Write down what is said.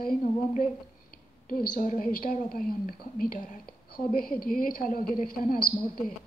نوامبر 2018 را بیان می‌دارد. خواب هدیه طلا گرفتن از مرده.